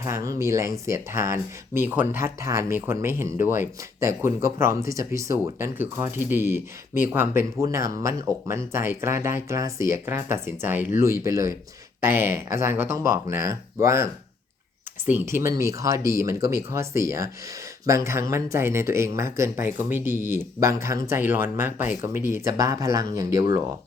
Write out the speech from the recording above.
ครั้งมีแรงเสียดทาน มีคนทัดทาน มีคนไม่เห็นด้วย แต่คุณก็พร้อมที่จะพิสูจน์นั่นคือข้อที่ดี มีความเป็นผู้นำมั่นอกมั่นใจ กล้าได้กล้าเสียกล้าตัดสินใจลุยไปเลย แต่อาจารย์ก็ต้องบอกนะว่า สิ่งที่มันมีข้อดีมันก็มีข้อเสีย บางครั้งมั่นใจในตัวเองมากเกินไปก็ไม่ดี บางครั้งใจร้อนมากไปก็ไม่ดี จะบ้าพลังอย่างเดียวหรอ